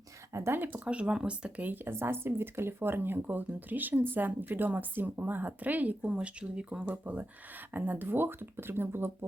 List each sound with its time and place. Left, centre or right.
0.3 s speech: right
0.9 s speech: centre; by 9.1 s right